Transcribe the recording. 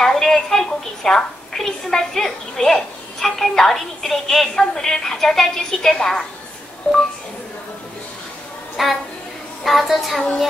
마을에 살고 계셔. 크리스마스 이브에 착한 어린이들에게 선물을 가져다 주시잖아. 나도 작년.